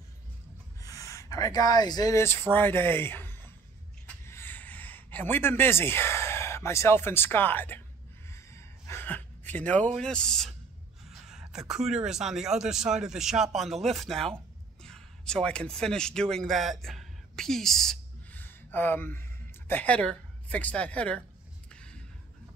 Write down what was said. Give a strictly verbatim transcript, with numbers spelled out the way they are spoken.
All right, guys, it is Friday, and we've been busy, myself and Scott. If you notice, the cooter is on the other side of the shop on the lift now, so I can finish doing that piece, um, the header, fix that header.